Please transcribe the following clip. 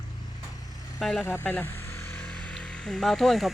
ไปแล้วค่ะ ไปแล้ว บ่าวโทนเขา